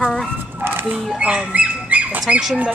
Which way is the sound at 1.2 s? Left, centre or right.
Right.